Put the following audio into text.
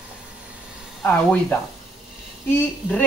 Agüita. Y